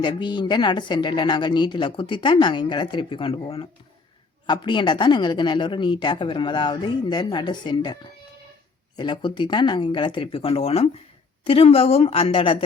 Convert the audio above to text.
இந்த வீண்ட நடு சென்டரில் நாங்கள் நீட்டில் குத்தி தான் நாங்கள் எங்களை திருப்பி கொண்டு போகணும். அப்படின்றா தான் எங்களுக்கு நல்ல ஒரு நீட்டாக வரும். அதாவது இந்த நடு சென்டர் இதில் குத்தி தான் நாங்கள் எங்களை திருப்பி கொண்டு போகணும். திரும்பவும் அந்த இடத்துல.